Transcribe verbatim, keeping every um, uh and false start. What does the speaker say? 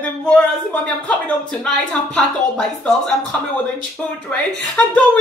Deborah, I said, Mommy, I'm coming home tonight. I packed all my stuff. I'm coming with the children. I'm done with.